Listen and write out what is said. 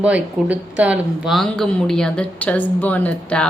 ரூபாய் கொடுத்தாலும் வாங்க முடியாத ட்ரஸ்ட் பர்னர்.